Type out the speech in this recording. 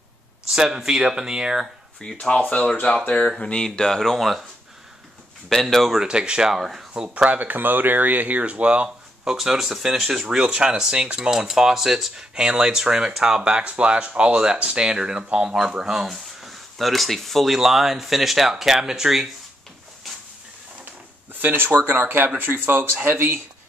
7 feet up in the air for you tall fellers out there who don't want to bend over to take a shower. A little private commode area here as well. Folks, notice the finishes, real china sinks, Moen faucets, hand-laid ceramic tile backsplash, all of that standard in a Palm Harbor home. Notice the fully lined, finished out cabinetry. The finish work in our cabinetry, folks, heavy.